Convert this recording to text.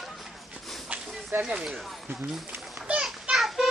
Send me.